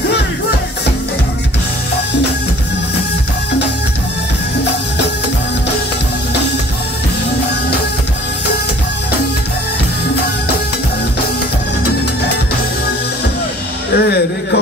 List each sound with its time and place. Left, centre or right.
13.9 s music: left